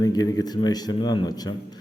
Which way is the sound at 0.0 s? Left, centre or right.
Centre.